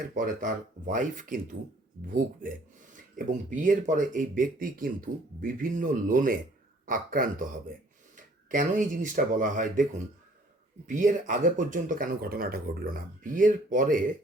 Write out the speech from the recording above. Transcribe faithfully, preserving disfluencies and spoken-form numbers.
পরে তার ওয়াইফ কিন্তু ভুগবে এবং বিয়ের পরে এই ব্যক্তি কিন্তু বিভিন্ন লোনে আক্রান্ত হবে। কেন এই জিনিসটা বলা হয়? দেখুন, বিয়ের আগে পর্যন্ত কেন ঘটনাটা ঘটলো না, বিয়ের পরে।